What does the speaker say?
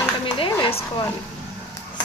మంట మీదే వేసుకోవాలి.